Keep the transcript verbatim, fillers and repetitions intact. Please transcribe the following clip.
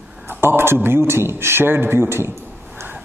Up to beauty, shared beauty.